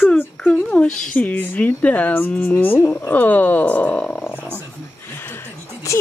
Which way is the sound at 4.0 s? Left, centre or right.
Centre.